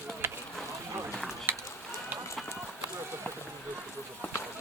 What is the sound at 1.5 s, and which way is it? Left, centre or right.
Run, right.